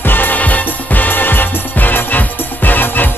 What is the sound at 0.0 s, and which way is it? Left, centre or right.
Music, left.